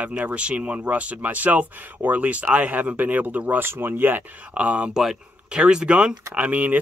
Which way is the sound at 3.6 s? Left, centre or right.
Right.